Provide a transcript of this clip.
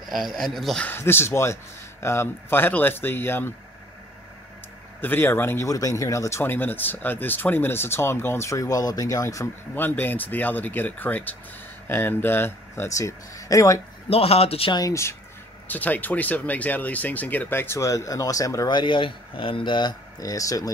And this is why, if I had left the video running, you would have been here another 20 minutes. There's 20 minutes of time gone through while I've been going from one band to the other to get it correct. And that's it. Anyway, not hard to change, to take 27 megs out of these things and get it back to a nice amateur radio. And yeah, certainly.